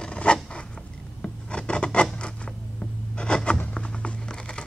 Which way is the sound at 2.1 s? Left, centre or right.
Centre.